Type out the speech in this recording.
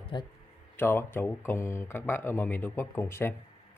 Test cho bác chủ cùng các bác ở mọi miền Tổ quốc cùng xem.